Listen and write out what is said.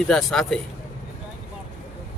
સાથે.